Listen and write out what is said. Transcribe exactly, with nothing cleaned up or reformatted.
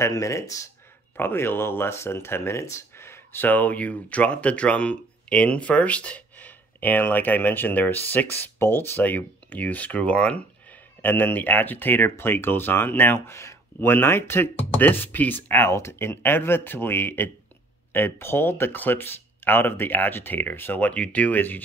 ten minutes, probably a little less than ten minutes. So you drop the drum in first, and like I mentioned, there are six bolts that you, you screw on, and then the agitator plate goes on. Now, when I took this piece out, inevitably it, it pulled the clips out of the agitator. So what you do is you